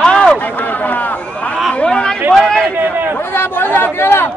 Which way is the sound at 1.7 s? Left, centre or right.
Centre.